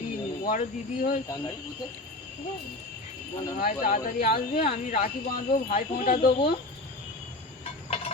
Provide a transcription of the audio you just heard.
বড় দিদি হই, ভাই তাড়াতাড়ি আসবে, আমি রাখি বাঁধবো, ভাই ফোঁটা দেবো।